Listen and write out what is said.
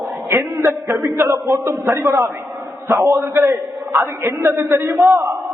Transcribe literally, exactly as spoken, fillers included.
எந்த கெமிக்கலை போட்டும் சரி வராது. சகோதரர்களே, அது என்னது தெரியுமா?